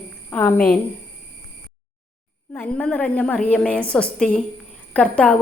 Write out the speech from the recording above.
ആമേൻ. നന്മ നിറഞ്ഞ മറിയമേ സ്വസ്തി, കർത്താവ്.